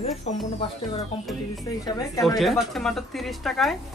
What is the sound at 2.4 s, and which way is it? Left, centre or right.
A man's voice, centre.